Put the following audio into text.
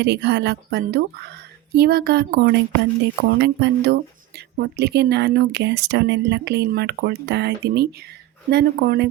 ಹಾಲಾಕಿ ಬಂದು ಇವಾಗ ಕೋಣೆಗೆ ಬಂದೆ. ಕೋಣೆಗೆ ಬಂದು ಮೊದಲಿಗೆ ನಾನು ಗ್ಯಾಸ್ ಸ್ಟವ್ನೆಲ್ಲ ಕ್ಲೀನ್ ಮಾಡ್ಕೊಳ್ತಾ ಇದ್ದೀನಿ. ನಾನು ಕೋಣೆಗೆ.